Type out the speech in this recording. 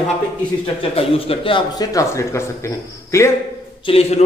यहाँ पे इस स्ट्रक्चर का यूज करके आप उसे ट्रांसलेट कर सकते हैं। क्लियर? चलिए इसे।